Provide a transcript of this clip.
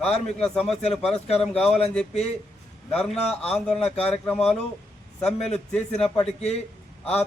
కార్మికుల సమస్యలు పరిష్కారం కావాలని చెప్పి ధర్నా ఆందోళన కార్యక్రమాలు సమ్మెలు చేసినప్పటికీ ఆ